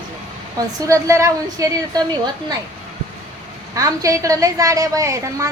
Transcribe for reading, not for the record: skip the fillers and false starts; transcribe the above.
पण सुरतला राहून शरीर कमी होत नाही. आमच्या इकडं लय जाड्या बाया आहेत आणि.